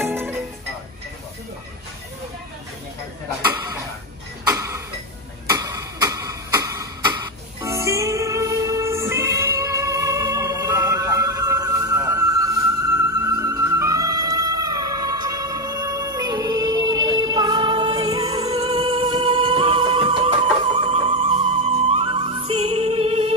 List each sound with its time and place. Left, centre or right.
0.0 s music: centre
4.5 s tick-tock: centre
7.6 s music: centre